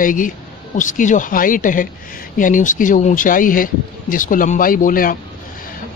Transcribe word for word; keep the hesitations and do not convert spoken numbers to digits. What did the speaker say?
जाएगी, उसकी जो हाइट है यानी उसकी जो ऊंचाई है, जिसको लंबाई बोलें आप।